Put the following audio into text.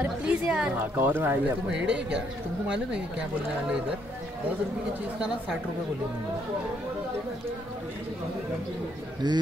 अरे प्लीज यार. हाँ, कवर में आएगी. तुम एड़े है क्या? तुमको मालूम है क्या बोलने वाले इधर? 10 रुपए की चीज का ना 60 रुपए बोलेंगे.